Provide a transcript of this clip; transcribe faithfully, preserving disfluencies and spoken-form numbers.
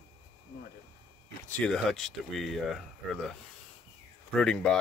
No, I didn't. You can see the hutch that we, uh, or the brooding box.